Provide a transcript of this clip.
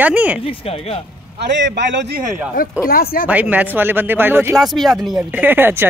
याद नहीं है? फिजिक्स का है क्या? अरे बायोलॉजी है यार। अरे क्लास याद है? भाई मैथ्स वाले बंदे बायोलॉजी। हम लोग क्लास भी याद नहीं है अभी तक। अच्छा।